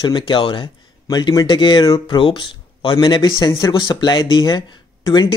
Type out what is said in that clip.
में क्या हो रहा है, मल्टीमीटर के प्रोब्स, और मैंने अभी सेंसर को सप्लाई दी है 20